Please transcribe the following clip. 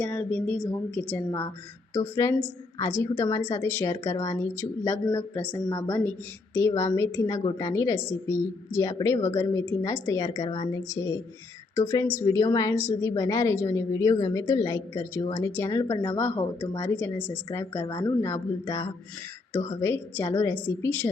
Channel Bindi's home કિચનમાં. તો friends, આજે હું તમારી સાથે શેર કરવાની છું લગ્ન પ્રસંગમાં બને તેવા મેથીના ગોટાની રેસીપી, જે આપણે વગર મેથીના જ તૈયાર કરવાની છે. તો ફ્રેન્ડ્સ, વિડીયોમાં એન્ડ સુધી બન્યા રહેજો અને વિડીયો ગમે તો લાઇક કરજો અને ચેનલ પર નવા હોવ તો મારી ચેનલ સબસ્ક્રાઈબ કરવાનું ના ભૂલતા. તો હવે ચાલો રેસીપી શરૂ.